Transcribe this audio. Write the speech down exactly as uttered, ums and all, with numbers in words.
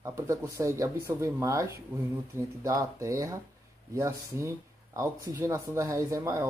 A planta consegue absorver mais os nutrientes da terra e assim a oxigenação da raiz é maior.